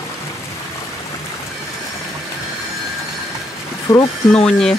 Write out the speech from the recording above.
Фрукт нуни.